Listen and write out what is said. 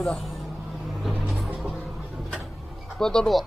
ഇപ്പത്തോട്ട് പോ.